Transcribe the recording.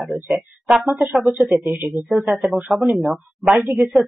রয়েছে। তাপমাত্রা সর্বোচ্চ 33 ডিগ্রি সেলসিয়াস এবং সর্বনিম্ন 22 ডিগ্রি।